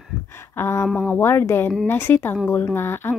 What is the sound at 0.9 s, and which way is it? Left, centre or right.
Speech, centre.